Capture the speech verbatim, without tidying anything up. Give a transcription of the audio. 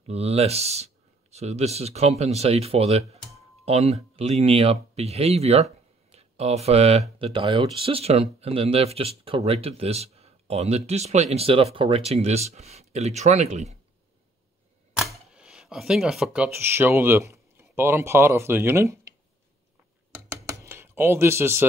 less. So this is compensate for the unlinear behavior of uh, the diode system, and then they've just corrected this on the display instead of correcting this electronically. I think I forgot to show the bottom part of the unit. All this is